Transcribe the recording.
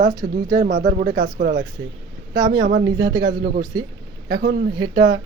Just দুইটার মাদারবোর্ডে কাজ করা লাগছে। তা আমি আমার নিজে হাতে কাজগুলো করছি। এখন হেডটা।